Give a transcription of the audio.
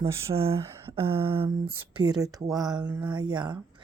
Nasze spirytualne ja.